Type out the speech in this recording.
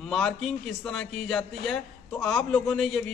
Marking किस तरह की जाती है। तो आप लोगों ने ये।